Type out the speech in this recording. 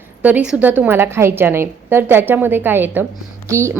तरीसुद्धा तुम्हाला खायच्या नाही. तर त्याच्यामध्ये काय येतं की